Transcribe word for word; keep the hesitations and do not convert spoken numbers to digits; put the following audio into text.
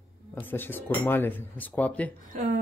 Asta și curmale scoapte?